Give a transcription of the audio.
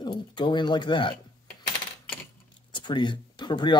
It'll go in like that. It's pretty, pretty.